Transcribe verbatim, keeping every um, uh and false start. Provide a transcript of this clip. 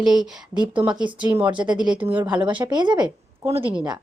দীপ তোমাকে স্ত্রীর মর্যাদা দিলে তুমি ওর ভালোবাসা পেয়ে যাবে? কোনোদিনই না।